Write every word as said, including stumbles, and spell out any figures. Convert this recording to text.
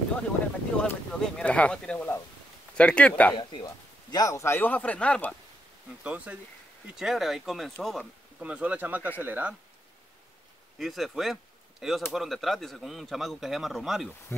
Yo si voy a ser metido, voy a ser metido bien. Mira, que voy a tirar volado. Cerquita. Ahí, así va. Ya, o sea, ibas a frenar, va. Entonces, y chévere, ahí comenzó, va. Comenzó la chamaca a acelerar. Y se fue. Ellos se fueron detrás, dice, con un chamaco que se llama Romario.